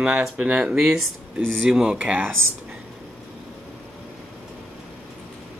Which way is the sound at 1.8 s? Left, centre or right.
Right.